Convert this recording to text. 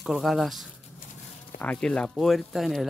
Colgadas aquí en la puerta, en el